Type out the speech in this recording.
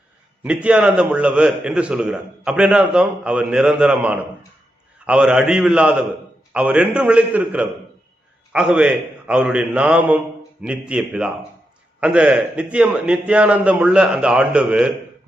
நித்தியானந்தம் உள்ளவர் என்று சொல்லுகிறார். அப்படி என்ன அர்த்தம்? அவர் நிரந்தரமானவர், அவர் அழிவில்லாதவர், அவர் என்றும் நிலைத்திருக்கிறவர். ஆகவே அவருடைய நாமம் நித்திய பிதா. அந்த நித்தியானந்தம் உள்ள அந்த ஆண்டவர்.